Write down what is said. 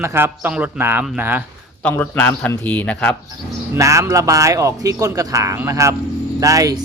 นะครับ ต้องรดน้ำนะฮะต้องรดน้ำทันทีนะครับ น้ำระบายออกที่ก้นกระถางนะครับ ได้